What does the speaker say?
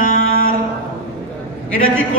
এটা কি?